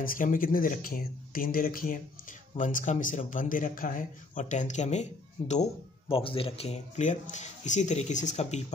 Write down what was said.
Tense के हमें कितने दे रखे हैं, 3 दे रखी हैं। वंस का हमें सिर्फ 1 दे रखा है और टेंथ के हमें 2 बॉक्स दे रखे हैं। क्लियर। इसी तरीके से इसका बी।